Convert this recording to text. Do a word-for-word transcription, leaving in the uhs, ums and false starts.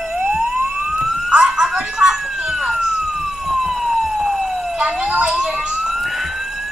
I, I've already passed the cameras. Okay, I'm doing the lasers.